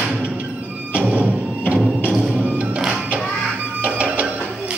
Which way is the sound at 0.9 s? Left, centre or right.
Right.